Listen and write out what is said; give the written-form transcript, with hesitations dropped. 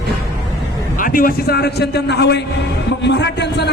आदिवासीचं आरक्षण त्यांना हवंय, मग मराठ्यांचं.